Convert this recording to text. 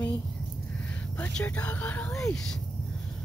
Me. Put your dog on a leash.